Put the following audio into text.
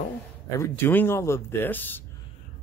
Doing all of this.